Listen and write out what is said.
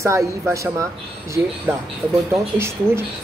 Sair vai chamar Jeddah, tá bom? Então estude.